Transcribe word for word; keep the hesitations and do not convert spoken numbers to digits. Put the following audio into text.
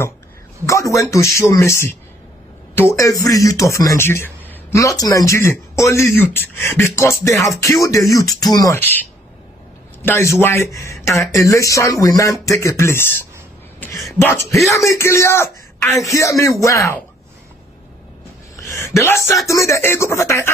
God went to show mercy to every youth of Nigeria. Not Nigeria, only youth. Because they have killed the youth too much. That is why uh, election will now take a place. But hear me clear and hear me well. The Lord said to me, the eagle prophet I.